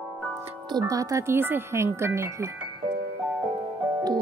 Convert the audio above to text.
तो अब बात आती है इसे हैंग करने की। तो